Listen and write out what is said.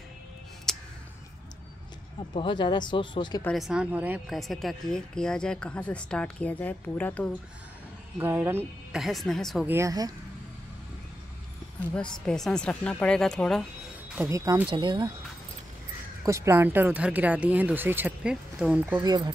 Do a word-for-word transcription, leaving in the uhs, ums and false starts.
अब बहुत ज़्यादा सोच सोच के परेशान हो रहे हैं, कैसे क्या किए किया जाए, कहाँ से स्टार्ट किया जाए। पूरा तो गार्डन तहस नहस हो गया है। बस पेशेंस रखना पड़ेगा थोड़ा, तभी काम चलेगा। कुछ प्लांटर उधर गिरा दिए हैं दूसरी छत पे, तो उनको भी अब।